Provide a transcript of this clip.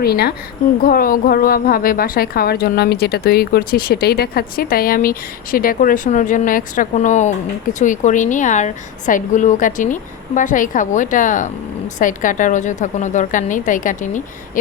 না, ঘরোয়াভাবে বাসায় খাওয়ার জন্য আমি যেটা তৈরি করছি সেটাই দেখাচ্ছি। তাই আমি সে ডেকোরেশনের জন্য এক্সট্রা কোনো কিছুই করিনি আর সাইডগুলোও কাটিনি। বাসায় খাবো, এটা সাইড কাটার অযথা কোনো দরকার নেই, তাই কাটিনি।